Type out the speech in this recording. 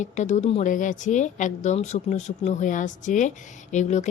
একটা দুধ মরে গেছে, একদম শুকনো শুকনো হয়ে আসছে। এগুলোকে।